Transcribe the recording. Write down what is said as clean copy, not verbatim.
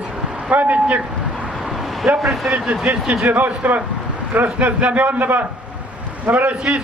Памятник. Я представитель 290-го краснознаменного Новороссийского.